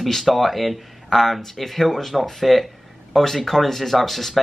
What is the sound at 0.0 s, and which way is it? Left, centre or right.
Speech, centre.